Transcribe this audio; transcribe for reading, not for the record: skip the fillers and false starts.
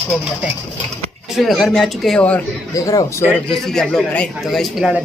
को भी जाते हैं। घर में आ चुके हैं और देख रहे हो सौरभ जोशी का ब्लॉग राइट। तो गाइस फिलहाल।